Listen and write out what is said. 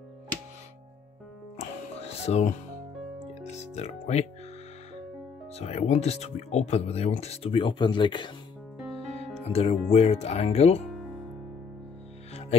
So yeah, this is the wrong way. So I want this to be open, but I want this to be opened like under a weird angle.